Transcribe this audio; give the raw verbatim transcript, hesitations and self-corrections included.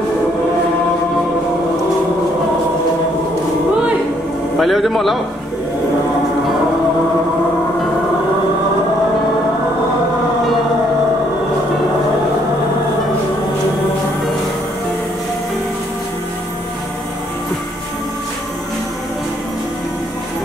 ไปเร็วจะหมดแล้ว